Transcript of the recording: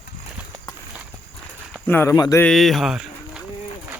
नर्मदे हर.